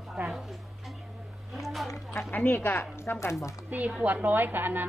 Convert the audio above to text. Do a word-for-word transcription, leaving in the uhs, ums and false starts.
จ้ะ อันอันนี้ก็ซ้ำกันบ่ สี่ขวดร้อยค่ะอันนั้น